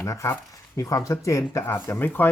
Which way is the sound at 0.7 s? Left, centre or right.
Left.